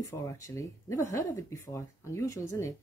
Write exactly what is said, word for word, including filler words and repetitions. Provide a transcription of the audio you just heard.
Before actually. Never heard of it before. Unusual, isn't it?